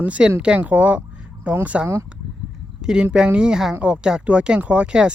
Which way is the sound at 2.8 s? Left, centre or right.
Centre.